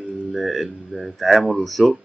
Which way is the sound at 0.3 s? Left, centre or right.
Centre.